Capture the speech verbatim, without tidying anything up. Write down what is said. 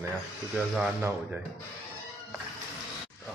क्योंकि अजान ना हो जाए।